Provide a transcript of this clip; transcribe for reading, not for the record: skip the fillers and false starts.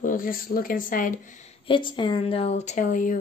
We'll just look inside it and I'll tell you.